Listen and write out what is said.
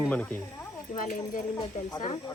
మనకి ఇవాళ ఏం జరిగిందో తెలుసా?